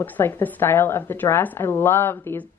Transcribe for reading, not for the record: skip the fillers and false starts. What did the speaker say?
Looks like the style of the dress. I love these.